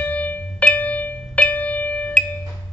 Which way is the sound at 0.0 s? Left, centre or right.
Left.